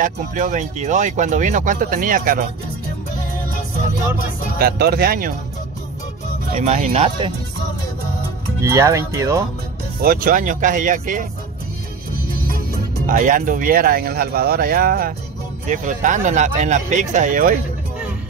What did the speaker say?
Ya cumplió 22 y cuando vino, ¿cuánto tenía, Caro? 14. 14 años. Imagínate. Y ya 22, 8 años casi ya aquí. Allá anduviera en El Salvador, allá disfrutando en la pizza y hoy.